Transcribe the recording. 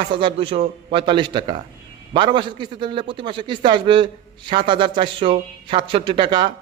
5,245 টাকা। 12 মাসের কিস্তিতে নিলে প্রতি মাসে কিস্তি আসবে 7,467 টাকা।